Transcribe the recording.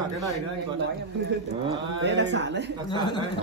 Cái này nữa anh Tuấn. Đấy, đặc sản đấy. Đặc sản đấy.